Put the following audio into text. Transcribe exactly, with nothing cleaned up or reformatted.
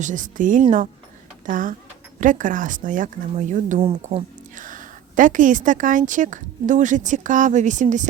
Дуже стильно та прекрасно, як на мою думку. Такий стаканчик дуже цікавий, вісімдесят.